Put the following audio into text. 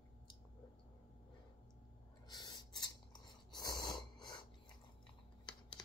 (no speech)